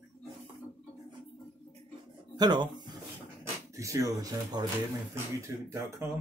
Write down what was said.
Hello, this is Part of from YouTube.com.